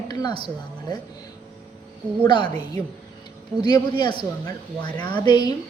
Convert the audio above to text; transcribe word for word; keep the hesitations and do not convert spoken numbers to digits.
ആയിട്ടുള്ള അസുഖങ്ങൾ കൂടാതെയും പുതിയ പുതിയ അസുഖങ്ങൾ വരാതെയും.